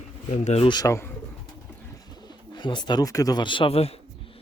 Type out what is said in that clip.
Będę ruszał na Starówkę do Warszawy.